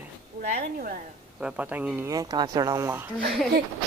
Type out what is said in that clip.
उड़ाएगा नहीं उड़ाएगा? वह पतंग ही नहीं है, कहाँ से उड़ाऊंगा।